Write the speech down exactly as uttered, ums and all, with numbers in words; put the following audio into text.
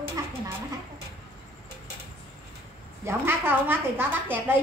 Hát khi nào nó hát. Giờ không hát không hát thì tao tắt dẹp đi.